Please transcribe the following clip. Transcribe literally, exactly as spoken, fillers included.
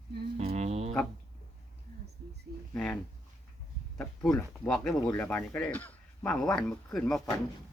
อืม ครับ ห้าสี่สี่ แมนแต่พูดล่ะบอกได้บ่บุญละบาดนี้ก็ได้มาเมื่อวานมาขึ้นมาฝัน